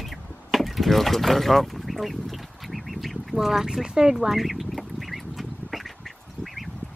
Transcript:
Go, go, go. Oh. Oh. Well, that's the third one.